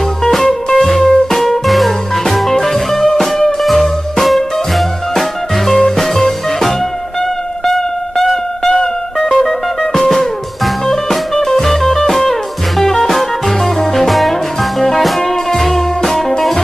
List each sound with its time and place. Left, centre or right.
0.2 s music: centre
5.8 s music: centre
8.6 s music: centre
9.4 s music: centre